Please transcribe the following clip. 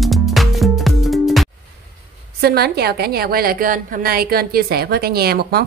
Xin mến chào cả nhà quay lại kênh. Hôm nay kênh chia sẻ với cả nhà một món.